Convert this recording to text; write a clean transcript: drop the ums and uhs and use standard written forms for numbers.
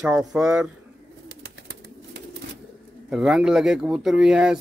Offer. रंग लगे कबूतर भी हैं।